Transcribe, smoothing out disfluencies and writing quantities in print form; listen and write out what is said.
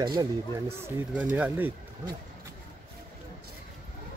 على اليد، يعني السيد بانيها على يده.